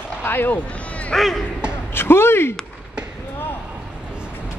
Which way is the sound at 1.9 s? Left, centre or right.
Left.